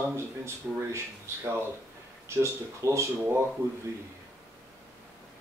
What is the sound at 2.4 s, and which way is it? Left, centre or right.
Speech, right.